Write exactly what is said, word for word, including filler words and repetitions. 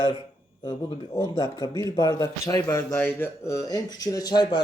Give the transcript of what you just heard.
Bunu bir on dakika bir bardak çay bardağıyla, en küçüğüne çay bardağı.